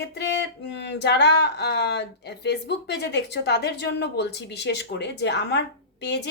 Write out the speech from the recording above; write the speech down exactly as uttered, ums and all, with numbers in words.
ক্ষেত্রে যারা ফেসবুক পেজে দেখছো তাদের জন্য বলছি বিশেষ করে যে আমার পেজে।